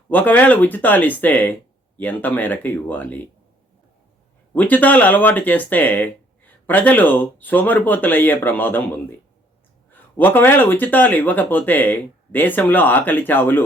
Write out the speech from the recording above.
ఒకవేళ ఉచితాలు ఇస్తే ఎంత మేరకు ఇవ్వాలి? ఉచితాలు అలవాటు చేస్తే ప్రజలు సోమరిపోతులయ్యే ప్రమాదం ఉంది. ఒకవేళ ఉచితాలు ఇవ్వకపోతే దేశంలో ఆకలి చావులు.